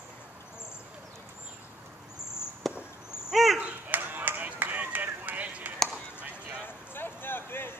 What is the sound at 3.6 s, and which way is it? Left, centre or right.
Run, right.